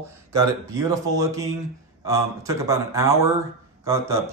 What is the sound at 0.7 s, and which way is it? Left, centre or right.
Speech, centre.